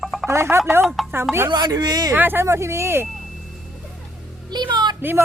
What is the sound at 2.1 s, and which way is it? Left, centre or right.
Speech, right.